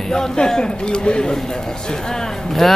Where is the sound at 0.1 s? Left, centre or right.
Centre.